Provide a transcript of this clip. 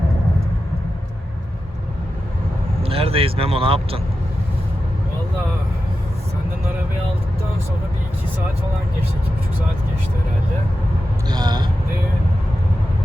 Neredeyiz Memo, ne yaptın? Valla senden arabayı aldıktan sonra bir 2 saat falan geçti. 2,5 saat geçti herhalde. Ha. Şimdi.